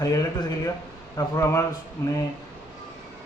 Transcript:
খালি খালি লাগতেছে গেলিয়া। তারপর আমার মানে।